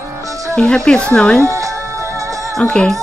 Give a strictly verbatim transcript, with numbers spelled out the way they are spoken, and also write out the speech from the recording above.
Are you happy it's snowing? Okay.